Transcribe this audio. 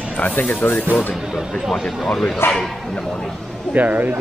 I think it's already closing because fish market always early in the morning. Yeah, early.